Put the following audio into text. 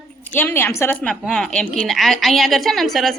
એમ નહીં, આમ સરસ માપ. હા, એમ કીને આ અહીંયા આગળ છે ને, આમ સરસ.